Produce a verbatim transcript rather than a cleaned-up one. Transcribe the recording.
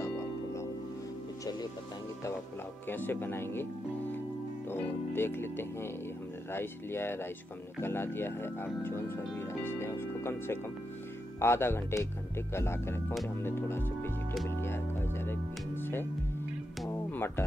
तवा पुलाव। तो चलिए बताएंगे तवा पुलाव कैसे बनाएंगे। तो देख लेते हैं। ये हमने राइस लिया है, राइस को हमने गला दिया है। आप जो सा भी राइस लें उसको कम से कम आधा घंटे एक घंटे गला के रखें। और हमने थोड़ा सा वेजिटेबल लिया है, गाजर है, बीन्स है और मटर।